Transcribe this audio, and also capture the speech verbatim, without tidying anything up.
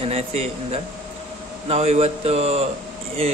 N I C ಇಂದ. ನಾವು ಇವತ್ತು.